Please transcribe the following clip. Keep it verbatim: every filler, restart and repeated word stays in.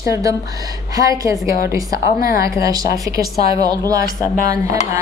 Herkes gördüyse, anlayan arkadaşlar fikir sahibi oldularsa ben hemen.